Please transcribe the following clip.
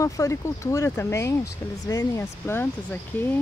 Uma floricultura também, acho que eles vendem as plantas aqui.